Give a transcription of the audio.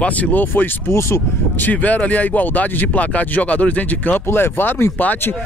Vacilou, foi expulso, tiveram ali a igualdade de placar de jogadores dentro de campo, levaram o empate.